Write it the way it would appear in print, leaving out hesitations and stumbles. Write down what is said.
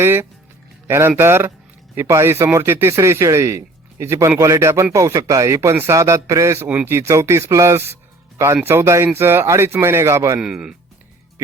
यानंतर ही पहा, ही समोरची तिसरी शेळी. हिची पण क्वालिटी आपण पाहू शकता. ही पण 6 दात फ्रेश, उंची 34 प्लस, कान 14 इंच, 2.5 महिने गाभण.